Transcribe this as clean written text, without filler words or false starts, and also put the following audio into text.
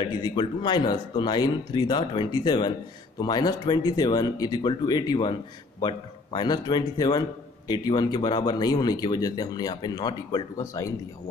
That is equal to minus, तो 9 3 दा 27, तो minus 27 is equal to 81, but minus 27 81 के बराबर नहीं होने की वजह से हमने यहाँ पे not equal to का साइन दिया हुआ।